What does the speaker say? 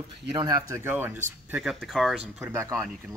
You don't have to go and just pick up the cars and put them back on. You can